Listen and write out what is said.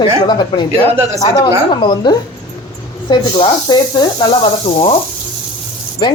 சைஸில் தான் கட் பண்ணியிருக்கேன். இதை வந்து அதில் சேர்த்துக்கலாம். அதை வந்து நம்ம வந்து சேர்த்துக்கலாம். சேர்த்து நல்லா வதக்குவோம்.